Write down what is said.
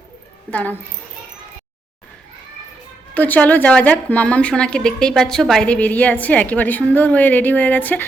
দাঁড়াও, তো চলো যাওয়া যাক। মাম্মাম সোনাকে দেখতেই পাচ্ছ বাইরে বেরিয়ে আছে, একেবারে সুন্দর হয়ে রেডি হয়ে গেছে।